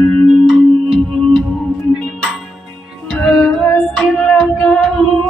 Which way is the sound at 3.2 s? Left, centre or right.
Centre.